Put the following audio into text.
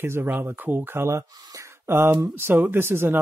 Is a rather cool color. So this is another.